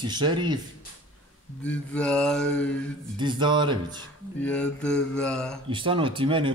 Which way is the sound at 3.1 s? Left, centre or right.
Centre.